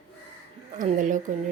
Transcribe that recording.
అందులో కొన్ని.